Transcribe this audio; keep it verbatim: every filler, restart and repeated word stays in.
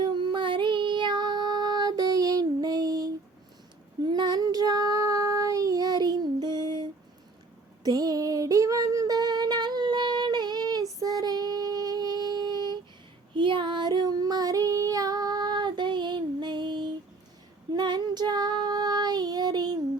அறியாத என்னை நன்றாய் அறிந்து தேடி வந்த நல்ல நேசரே, யாரும் அறியாத என்னை நன்றாய் அறிந்து.